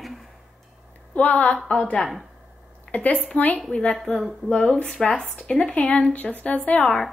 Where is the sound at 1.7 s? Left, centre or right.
Centre.